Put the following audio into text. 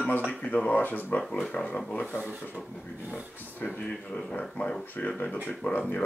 Zlikwidowała się z braku lekarza, bo lekarze też odmówili. No, stwierdzili, że jak mają przyjeżdżać do tej poradni.